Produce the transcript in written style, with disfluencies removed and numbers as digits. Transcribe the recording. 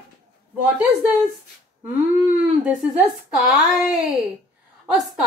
What is this? This is a sky. और sky.